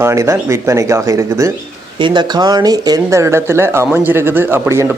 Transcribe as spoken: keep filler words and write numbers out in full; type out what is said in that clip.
காணி தான் விற்பனைக்காக இருக்குது. இந்த காணி எந்த இடத்துல அமைஞ்சிருக்குது அப்படின்னு.